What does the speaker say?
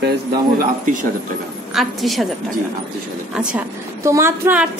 Price দাম হবে 38,000 টাকা। 38,000 টাকা। জি, 38,000। আচ্ছা, তো মাত্র।